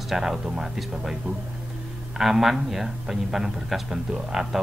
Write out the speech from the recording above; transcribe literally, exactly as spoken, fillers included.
Secara otomatis Bapak Ibu. Aman ya, penyimpanan berkas bentuk atau.